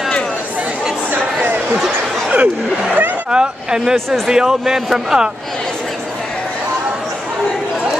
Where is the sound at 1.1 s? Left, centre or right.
Right.